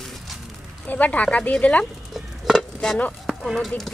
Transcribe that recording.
এবার ঢাকা দিয়ে দিলাম যেন কোনো দিক।